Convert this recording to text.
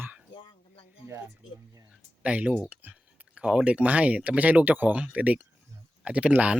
ย่างกำลังย่าง ย่าง ที่11 กำลังย่าง ได้ลูก เขาเอาเด็กมาให้ แต่ไม่ใช่ลูกเจ้าของ แต่เด็ก อาจจะเป็นหลาน